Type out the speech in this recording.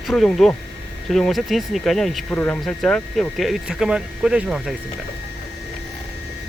정도 조정을 세팅했으니까요. 60%를 한번 살짝 띄워볼게요. 이거 잠깐만 꽂아주시면 감사하겠습니다.